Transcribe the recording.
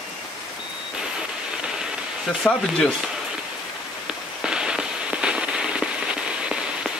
Você sabe disso.